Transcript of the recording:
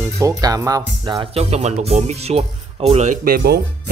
Phố Cà Mau đã chốt cho mình một bộ mic Shure ULXB4.